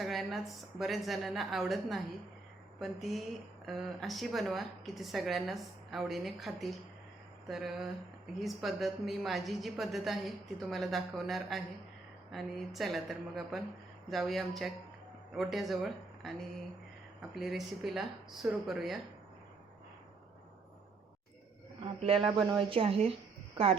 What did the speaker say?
सगळ्यांनाच, बरेच जणांना आवडत नाही, पण ती अशी बनवा की ती सगळ्यांनाच आवडीने खातील. तर हीच पद्धत मी माझी जी पद्धत आहे ती तुम्हाला दाखवणार आहे. आणि चला तर मग आपण जाऊया आमच्या ओट्याजवळ आणि आपली रेसिपीला सुरू करूया. आपल्याला बनवायची आहे.